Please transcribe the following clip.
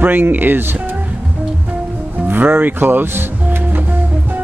Spring is very close.